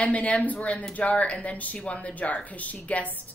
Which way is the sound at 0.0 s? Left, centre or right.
Left.